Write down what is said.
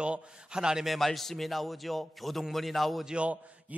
하나님의 말씀이 나오죠. 교독문이 나오죠.